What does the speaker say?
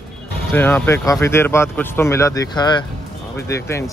तो यहाँ पे काफ़ी देर बाद कुछ तो मिला, देखा है, अभी देखते हैं।